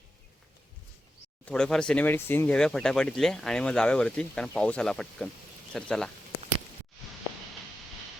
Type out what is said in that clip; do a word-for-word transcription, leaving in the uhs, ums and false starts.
थोडेफार cinematic scene घेऊया फटाफट इथले आणि मग जाऊया वरती, कारण पाऊस आला पटकन. तर चला.